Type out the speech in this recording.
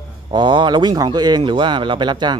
อ๋อเราวิ่งของตัวเองหรือว่าเราไปรับจ้าง?